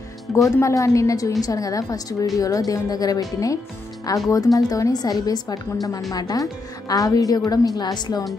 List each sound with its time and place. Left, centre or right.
0.6 s a woman's voice: left